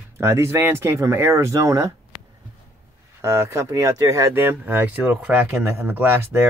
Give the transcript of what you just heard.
These vans came from Arizona. Company out there had them. You see a little crack in the glass there.